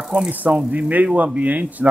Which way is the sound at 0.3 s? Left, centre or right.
Right.